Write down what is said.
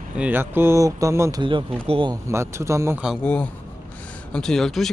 약국도 한번 들려보고 마트도 한번 가고, 아무튼 12시.